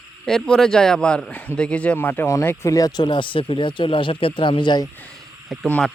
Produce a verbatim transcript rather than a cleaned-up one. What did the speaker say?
এরপরে যাই আবার দেখি যে মাঠে অনেক প্লেয়ার চলে আসছে। প্লেয়ার চলে আসার ক্ষেত্রে আমি যাই একটু মাঠ।